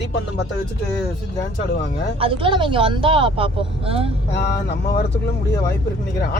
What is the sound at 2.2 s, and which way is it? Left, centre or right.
Speech, centre.